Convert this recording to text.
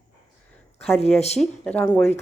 खाली अशी रांगोळी.